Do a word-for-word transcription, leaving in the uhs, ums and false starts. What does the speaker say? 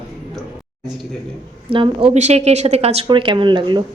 City থেকে। নাম অভিষেকের সাথে কাজ করে কেমন লাগলো?